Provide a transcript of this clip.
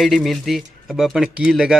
ID मिलती। अब अपन की लगा।